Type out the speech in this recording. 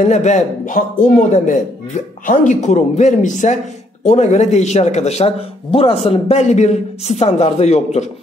Ve o modemi hangi kurum vermişse ona göre değişir arkadaşlar. Burasının belli bir standardı yoktur.